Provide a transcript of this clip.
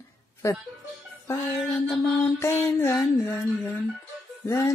Fire on the mountain, run, run, run, run.